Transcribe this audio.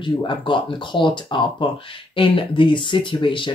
You have gotten caught up in the situation.